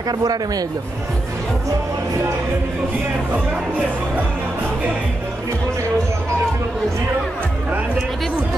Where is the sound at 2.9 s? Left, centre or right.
Right.